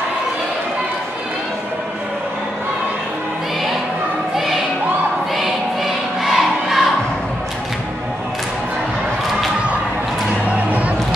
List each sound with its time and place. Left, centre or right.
6.2 s crowd: centre
10.5 s music: right